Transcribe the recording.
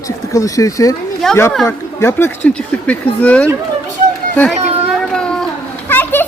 Çıktık alışverişe. Yaprak için çıktık be kızım. Herkese merhaba. Herkes.